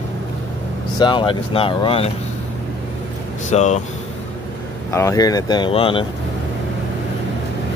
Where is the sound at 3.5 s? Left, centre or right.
Left.